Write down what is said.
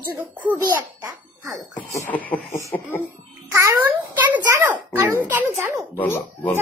জন্য খুবই একটা ভালো কাজ। কারণ কেন জানো? কারণ কেন জানো? বলো বলো।